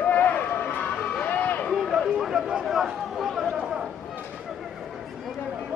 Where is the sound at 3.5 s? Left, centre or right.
Centre.